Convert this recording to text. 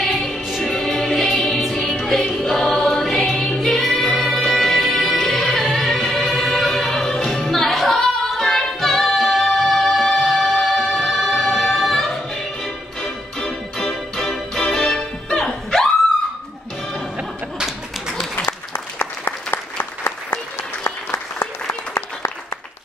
Truly, deeply loving you. My whole life long. See what I mean? She scared me on.